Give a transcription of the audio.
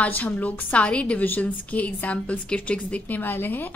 आज हम लोग सारे डिविजन्स के एग्जाम्पल्स के ट्रिक्स देखने वाले हैं।